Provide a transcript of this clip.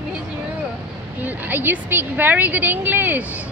Meet you. You speak very good English.